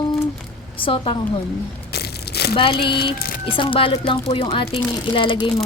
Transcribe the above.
Sotanghon. Bali, isang balot lang po yung ating ilalagay.